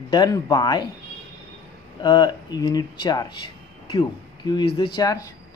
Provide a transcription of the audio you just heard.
Done by a unit charge Q. Q is the charge.